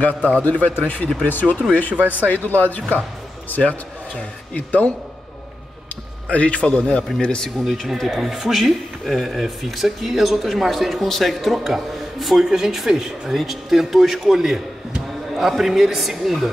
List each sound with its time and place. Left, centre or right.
0.4 s speech: left
2.0 s speech: right
2.2 s speech: left
6.3 s speech: left
6.6 s speech: centre
7.6 s speech: centre
11.5 s a man's voice: centre